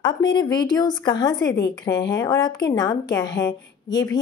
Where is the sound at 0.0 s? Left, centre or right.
Centre.